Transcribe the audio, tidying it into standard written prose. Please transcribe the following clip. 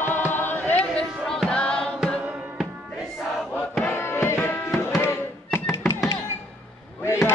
Et des gendarmes, des sabres et des curés. Oui.